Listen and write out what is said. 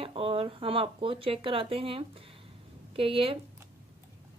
और हम आपको चेक कराते हैं कि ये।